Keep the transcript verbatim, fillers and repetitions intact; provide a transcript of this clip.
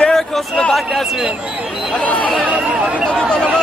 Jericho's in the back, Nazarene.